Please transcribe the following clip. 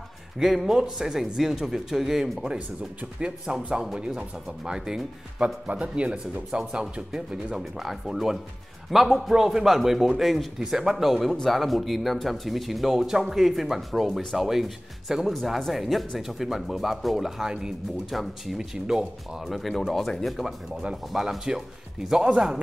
Game Mode sẽ dành riêng cho việc chơi game và có thể sử dụng trực tiếp song song với những dòng sản phẩm máy tính và tất nhiên là sử dụng song song trực tiếp với những dòng điện thoại iPhone luôn. MacBook Pro phiên bản 14 inch thì sẽ bắt đầu với mức giá là 1.599 đô, trong khi phiên bản Pro 16 inch sẽ có mức giá rẻ nhất dành cho phiên bản M3 Pro là 2.499 đô. Loanh quanh đâu đó rẻ nhất các bạn phải bỏ ra là khoảng 35 triệu. Thì rõ ràng.